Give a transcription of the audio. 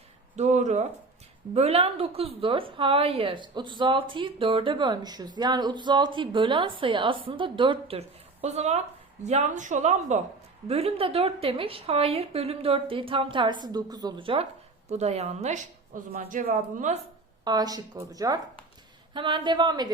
Doğru. Bölen 9'dur. Hayır. 36'yı 4'e bölmüşüz. Yani 36'yı bölen sayı aslında 4'tür. O zaman yanlış olan bu. Bölüm de 4 demiş. Hayır, bölüm 4 değil. Tam tersi 9 olacak. Bu da yanlış. O zaman cevabımız A şıkkı olacak. Hemen devam edelim.